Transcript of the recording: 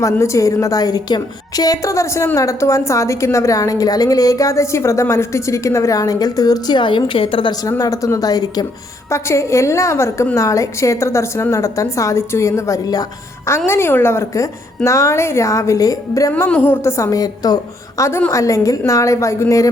വന്നു ചേരുന്നതായിരിക്കും. ക്ഷേത്ര ദർശനം നടത്തുവാൻ സാധിക്കുന്നവരാണെങ്കിൽ അല്ലെങ്കിൽ ഏകാദശി വ്രതം അനുഷ്ഠിച്ചിരിക്കുന്നവരാണെങ്കിൽ തീർച്ചയായും ക്ഷേത്ര ദർശനം നടത്തുന്നതായിരിക്കും. പക്ഷേ എല്ലാവർക്കും നാളെ ക്ഷേത്ര ദർശനം നടത്താൻ സാധിച്ചു എന്ന് വരില്ല. അങ്ങനെയുള്ളവർക്ക് നാളെ രാവിലെ ബ്രഹ്മമുഹൂർത്ത സമയത്തോ അതും അല്ലെങ്കിൽ നാളെ വൈകുന്നേരം.